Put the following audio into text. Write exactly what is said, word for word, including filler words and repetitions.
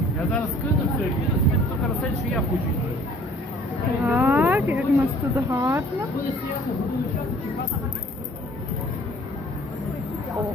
Я зараз кину все і піду собі ту карусель, що я хочу. Так, як у нас тут гарно. Буде стояти годину часу чекати.